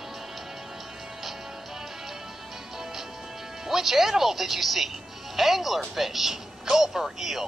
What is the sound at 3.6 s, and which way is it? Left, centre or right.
Speech, centre.